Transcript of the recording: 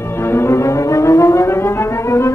(no speech)